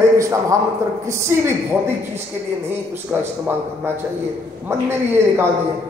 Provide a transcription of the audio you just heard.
हरे कृष्णा महामंत्र किसी भी भौतिक चीज के लिए नहीं उसका इस्तेमाल करना चाहिए। मन में भी ये निकाल दिए।